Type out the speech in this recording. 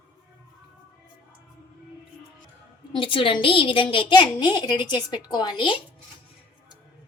ఇంకా చూడండి, ఈ విధంగా అయితే అన్నీ రెడీ చేసి పెట్టుకోవాలి.